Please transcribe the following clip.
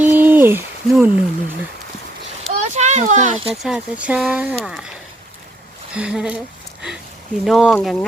นู่นนู่นนู่น เออใช่ ชาชาชาชาชาชา พี่น้องอย่าง